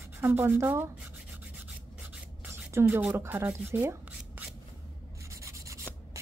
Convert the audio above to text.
한 번 더 집중적으로 갈아주세요.